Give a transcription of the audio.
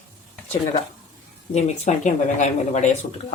சின்னதாக இதை மிக்ஸ் பண்ணிட்டு நம்ம வெங்காயம் இது வடையை சுட்டுக்கலாம்.